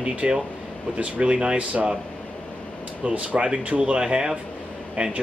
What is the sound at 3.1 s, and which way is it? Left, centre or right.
Speech, right.